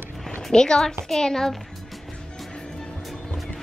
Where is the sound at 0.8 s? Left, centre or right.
Centre.